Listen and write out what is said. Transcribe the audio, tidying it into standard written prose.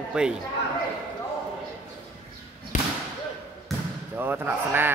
2ចូលថ្នាក់ស្នា។